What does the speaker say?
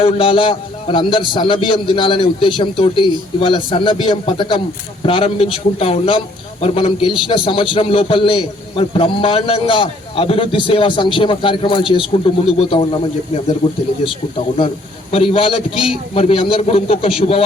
ఉండాలా, మరి అందరు సన్నబియ్యం తినాలనే ఉద్దేశంతో ఇవాళ సన్నబియ్యం పథకం ప్రారంభించుకుంటా ఉన్నాం. మరి మనం గెలిచిన సంవత్సరం లోపలనే మరి బ్రహ్మాండంగా అభివృద్ధి సేవా సంక్షేమ కార్యక్రమాలు చేసుకుంటూ ముందుకు పోతా ఉన్నామని చెప్పి మీ అందరు కూడా తెలియజేసుకుంటా ఉన్నాను. మరి ఇవాళకి మరి మీ అందరు కూడా ఇంకొక శుభ.